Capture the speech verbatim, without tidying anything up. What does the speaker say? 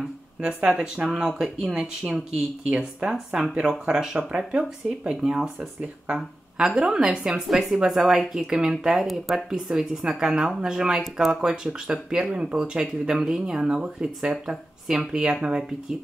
Достаточно много и начинки, и теста. Сам пирог хорошо пропекся и поднялся слегка. Огромное всем спасибо за лайки и комментарии. Подписывайтесь на канал, нажимайте колокольчик, чтобы первыми получать уведомления о новых рецептах. Всем приятного аппетита!